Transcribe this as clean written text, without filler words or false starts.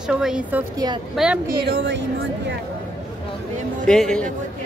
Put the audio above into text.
Шова инсоф тият. Пирова имон тият.